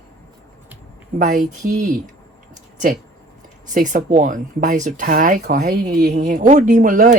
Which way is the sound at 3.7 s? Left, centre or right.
Right.